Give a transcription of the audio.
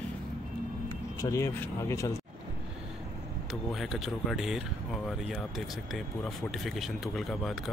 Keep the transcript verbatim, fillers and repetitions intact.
चलिए आगे चलते। तो वो है कचरों का ढेर और ये आप देख सकते हैं पूरा फोर्टिफिकेशन तुगलकाबाद का।